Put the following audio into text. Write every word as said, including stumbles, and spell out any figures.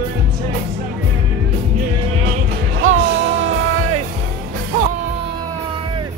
Hi! Hi!